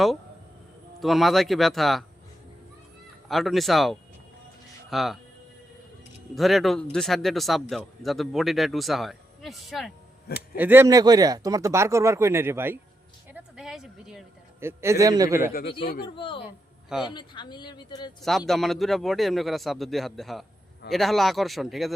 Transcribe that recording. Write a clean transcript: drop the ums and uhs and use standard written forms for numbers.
তোমার মাথায় কি ব্যথা? আর একটু নিচে হও। হ্যাঁ, ধরে একটু দুই সাইড দিয়ে একটু চাপ দাও, যাতে বডিটা একটু উঁচা হয়। এই যে এমনি কইরা তোমার তো বার করবার কই নাই রে ভাই। এটা তো দেখাইছে ভিডিওর ভিতরে। এই যে এমনি কইরা। ভিডিও করব। হ্যাঁ। এমনি থামিলের ভিতরে চাপ দাও, মানে দুটা বডি এমনি করে চাপ দাও দুই হাত দিয়ে। হ্যাঁ, এটা হলো আকর্ষণ, ঠিক আছে।